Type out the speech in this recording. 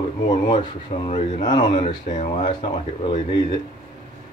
It more than once for some reason. I don't understand why. It's not like it really needs it.